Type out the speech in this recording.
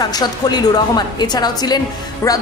সাংসদ খলিলুর রহমান। এছাড়াও ছিলেন।